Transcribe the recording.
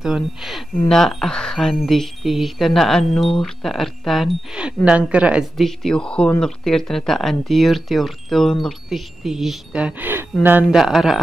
Na achan dichti na anurta artan nankara as dichti uchonor tirtna ta andirti ortonor tichti ihta nanda ara.